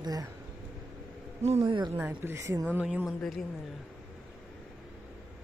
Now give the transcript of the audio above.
Да. Ну, наверное, апельсины, но не мандарины же.